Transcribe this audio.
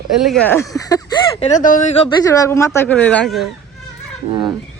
এলিগা এটা তো ওই বেশিরভাগ মাথা করে রাখে। হ্যাঁ।